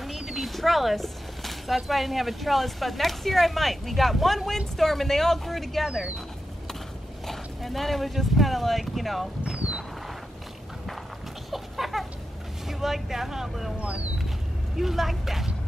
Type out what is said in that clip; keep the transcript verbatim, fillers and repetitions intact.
Need to be trellised, so that's why I didn't have a trellis, but next year I might. We got one windstorm and they all grew together. And then it was just kind of like, you know. You like that, huh, little one? You like that.